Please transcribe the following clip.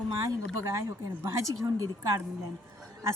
मा हिंग बघा, ह्यो काही भाजी घेऊन गेली काढ म्हणल्यानं.